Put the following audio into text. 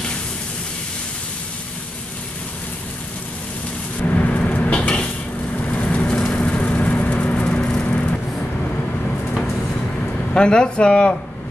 And that's